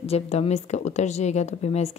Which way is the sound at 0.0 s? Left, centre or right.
Left.